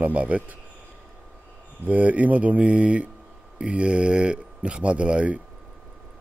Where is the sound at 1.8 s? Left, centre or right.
Right.